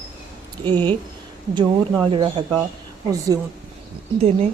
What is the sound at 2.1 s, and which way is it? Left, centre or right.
Speech, right.